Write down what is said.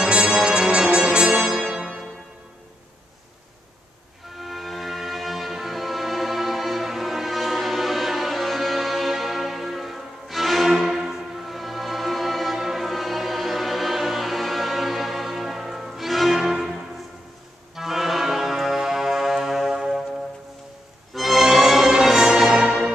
(no speech)